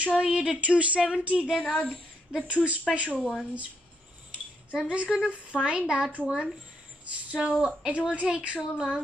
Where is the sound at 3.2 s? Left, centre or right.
Centre.